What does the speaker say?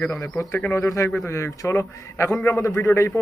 তোমাদের প্রত্যেকে নজর থাকবে। তো যাই হোক, চলো এখনকার মতো ভিডিওটা এই।